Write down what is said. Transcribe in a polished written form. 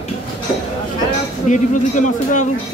DAT প্রযুক্তি মাছের।